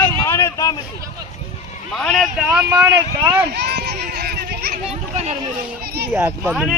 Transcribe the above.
మానేద్దాం, ఇది మానేద్దాం, మానేద్దాం. ఎందుకన్నారు మీరు?